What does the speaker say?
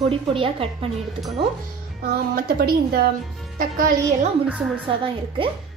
பொடி பொடியாக கட் பண்ணி எடுத்துக்கணும். மற்றபடி இந்த தக்காளி எல்லாம் முழுசு முழுசாக தான் இருக்குது.